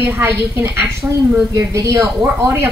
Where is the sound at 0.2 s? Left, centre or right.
Right.